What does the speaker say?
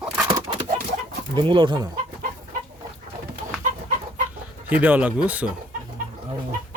ডিমগুলো ওঠানো কি দেওয়া লাগবে, বুঝছো?